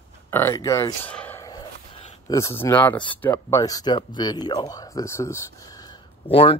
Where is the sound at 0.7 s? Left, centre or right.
Centre.